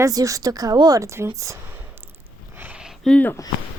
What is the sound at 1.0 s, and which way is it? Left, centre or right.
Speech, right.